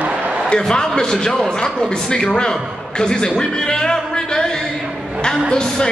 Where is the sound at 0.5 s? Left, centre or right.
Centre.